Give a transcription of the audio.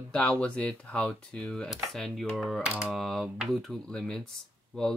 That was it, how to extend your Bluetooth limits. Well,